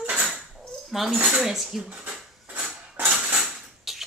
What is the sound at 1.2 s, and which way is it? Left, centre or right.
Dishes, centre.